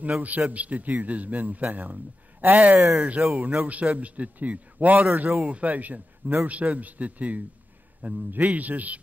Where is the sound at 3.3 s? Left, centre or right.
Right.